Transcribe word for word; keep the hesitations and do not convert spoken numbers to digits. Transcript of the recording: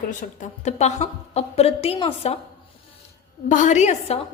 करू शकता. तर पहा, अप्रतिम असा, भारी असा.